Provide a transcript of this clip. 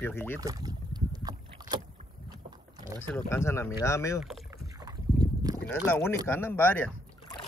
Piojillito. A ver si lo alcanzan a mirar, amigos. Y no es la única, andan varias.